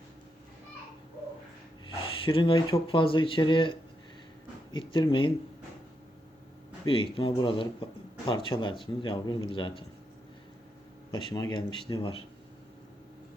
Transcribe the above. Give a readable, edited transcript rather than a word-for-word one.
Şırıngayı çok fazla içeriye ittirmeyin. Büyük ihtimal buraları parçalarsınız. Yavru ölür zaten. Başıma gelmişliği var.